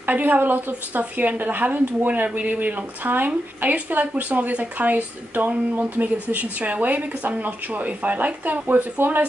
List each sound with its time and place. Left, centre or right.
0.0 s a woman's voice: right